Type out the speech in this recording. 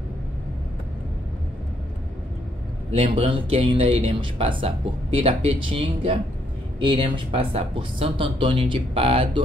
Lembrando que ainda iremos passar por Pirapetinga, iremos passar por Santo Antônio de Pádua